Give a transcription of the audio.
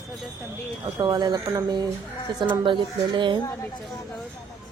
ऑटोवाल्याला पण आम्ही त्याचा नंबर घेतलेले आहे.